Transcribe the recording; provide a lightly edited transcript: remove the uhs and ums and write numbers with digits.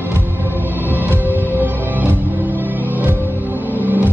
(no speech)